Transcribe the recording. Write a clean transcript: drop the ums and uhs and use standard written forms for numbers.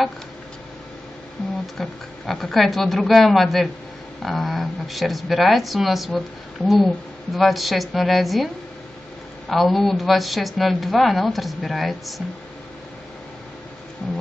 Вот как, а какая-то вот другая модель вообще разбирается. У нас вот LU 2601, а LU 2602 она вот разбирается.